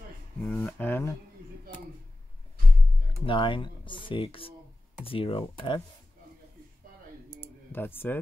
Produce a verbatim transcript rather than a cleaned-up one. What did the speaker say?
N nine six zero F. That's it.